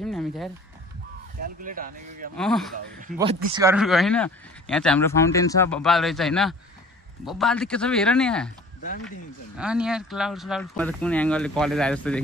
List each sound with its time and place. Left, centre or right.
0.0 s a sound: centre
1.4 s speech: right
2.3 s speech: centre
9.6 s speech: centre